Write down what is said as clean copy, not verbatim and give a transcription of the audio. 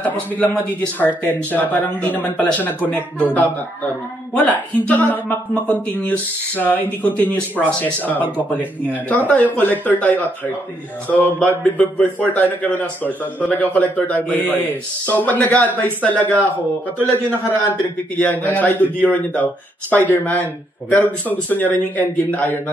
Tapos biglang madidishearten siya. Parang hindi naman pala siya nag-connect doon. Tama. Wala, hindi ma-continuous, hindi continuous process ang pagko-collect niya. Tsaka tayo, collector tayo at heart. So, before tayo nagkaroon ng store, talagang collector tayo by heart. So, pag nag-a-advise talaga ako, katulad yung nakaraan, pinagpipilian niya, childhood hero niya daw, Spider-Man. Pero gustong-gusto niya rin yung Endgame na Iron Man.